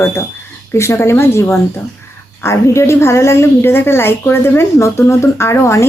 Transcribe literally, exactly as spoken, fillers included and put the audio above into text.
কৃষ্ণকালী মা জীবন্ত। আর ভিডিওটি ভালো লাগলে ভিডিওতে একটা লাইক করে দেবেন। নতুন নতুন আরও অনেক।